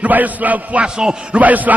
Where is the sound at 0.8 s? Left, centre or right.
Centre.